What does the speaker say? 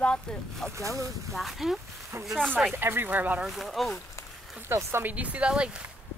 About the Arguello's bathroom. There's stories everywhere about Arguello. Oh, look at those Summy. Do you see that, like,